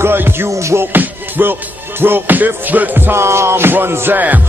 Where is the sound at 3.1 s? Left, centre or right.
Right.